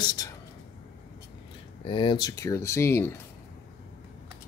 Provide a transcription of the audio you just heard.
And secure the scene.